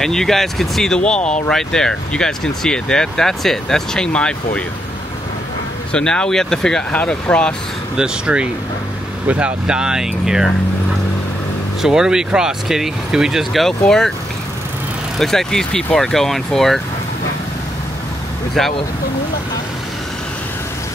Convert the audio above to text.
And you guys can see the wall right there. You guys can see it. That's it. That's Chiang Mai for you. So now we have to figure out how to cross the street without dying here. So where do we cross, Kitty? Do we just go for it? Looks like these people are going for it. Is that what?